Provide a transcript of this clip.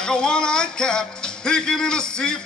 A one-eyed cat peeking in to see.